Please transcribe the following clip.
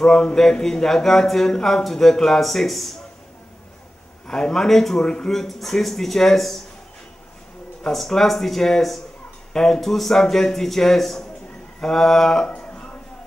From the kindergarten up to the class 6. I managed to recruit 6 teachers as class teachers and 2 subject teachers.